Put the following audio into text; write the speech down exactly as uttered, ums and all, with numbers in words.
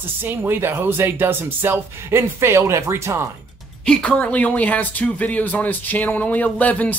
The same way that Jose does himself and failed every time. He currently only has two videos on his channel and only eleven.